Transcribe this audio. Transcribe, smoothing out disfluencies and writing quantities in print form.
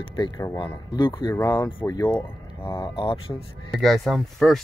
Pay Carvana. Look around for your options. Hey guys, I'm first.